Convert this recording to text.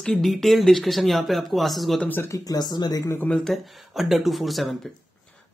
की detail discussion यहाँ पे आपको आशीष गौतम सर की क्लासेस में देखने को मिलते हैं अड्डा 247 पे।